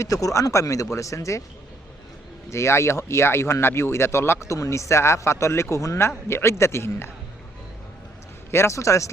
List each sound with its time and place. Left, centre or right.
0.0 s speech: left
2.5 s speech: left
8.4 s speech: left